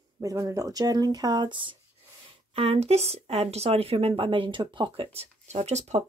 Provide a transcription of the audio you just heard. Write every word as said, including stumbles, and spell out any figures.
with one of the little journaling cards. And this um, design, if you remember, I made into a pocket. So I've just pop,